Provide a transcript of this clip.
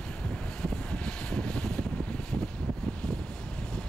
(no speech)